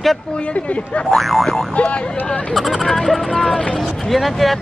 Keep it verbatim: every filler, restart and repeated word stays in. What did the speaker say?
Sikat po yan ngayon. Yan ang tinatawag.